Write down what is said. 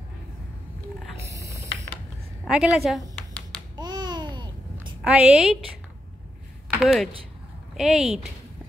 આ કેટલા છે? આ 8. ગુડ, 8.